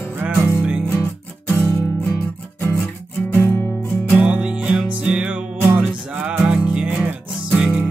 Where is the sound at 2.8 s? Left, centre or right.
Left.